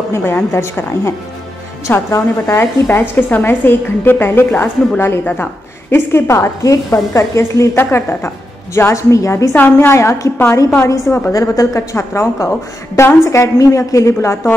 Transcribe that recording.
अपने बयान दर्ज कराए हैं। छात्राओं ने बताया कि बैच के समय से 1 घंटे पहले क्लास में बुला लेता था, इसके बाद गेट बंद करके अश्लीलता करता था। जांच में यह भी सामने आया कि पारी पारी से वह बदल बदल कर छात्राओं को डांस एकेडमी में अकेले बुलाता।